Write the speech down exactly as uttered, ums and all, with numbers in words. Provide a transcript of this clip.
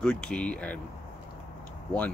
Good key and one.